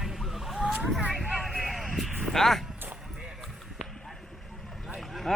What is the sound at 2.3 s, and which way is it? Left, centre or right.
Speech, centre.